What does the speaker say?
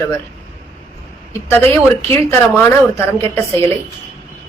இத்தகைய ஒரு கீழ்த்தரமான ஒரு தரம் கெட்ட செயலை.